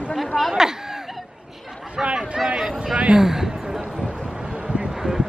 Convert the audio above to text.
Try it, try it, try it.